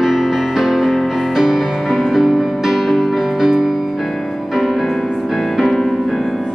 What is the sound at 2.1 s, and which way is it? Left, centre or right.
Music, centre.